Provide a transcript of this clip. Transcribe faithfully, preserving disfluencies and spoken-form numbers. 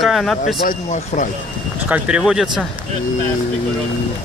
Какая надпись? Arbeit macht frei. Как переводится? И.